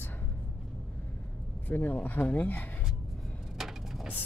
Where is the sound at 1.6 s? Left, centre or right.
Left.